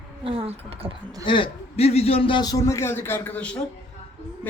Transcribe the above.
Aha, kapı kapandı. Evet, bir videonun daha sonuna geldik arkadaşlar.